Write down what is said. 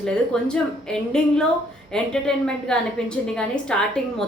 లేదు. కొంచెం ఎండింగ్లో ఎంటర్టైన్మెంట్గా అనిపించింది, కానీ స్టార్టింగ్.